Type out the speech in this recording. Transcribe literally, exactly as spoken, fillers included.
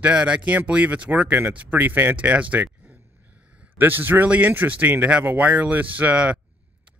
Dead. I can't believe it's working. It's pretty fantastic. This is really interesting to have a wireless uh,